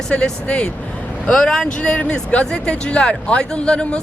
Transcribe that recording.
Meselesi değil. Öğrencilerimiz, gazeteciler, aydınlarımız.